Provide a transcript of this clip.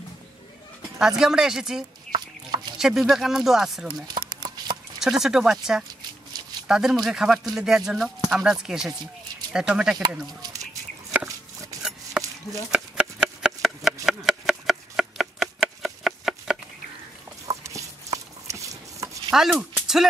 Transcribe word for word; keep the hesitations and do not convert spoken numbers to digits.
আজকে আমরা এসেছি সে বিবেকানন্দ আশ্রমে। ছোট ছোট বাচ্চা, তাদের মুখে খাবার তুলে দেওয়ার জন্য আমরা আজকে এসেছি। তাই টমেটো কেটে নেব। আলু ছুলে।